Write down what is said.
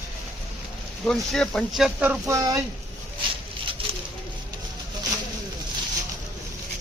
275 रुपये.